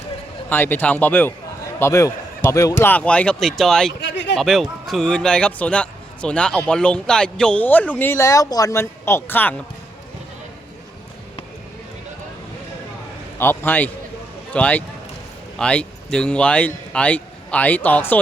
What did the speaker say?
ให้ไปทางบาเบล บาเบล บาเบลลากไว้ครับติดจอยบาเบลคืนไปครับโซนะโซนะเอาบอลลงได้โยนลูกนี้แล้วบอลมันออกข้างครับ ออฟให้ จอย ไอดึงไว้ไอไอตอกส้น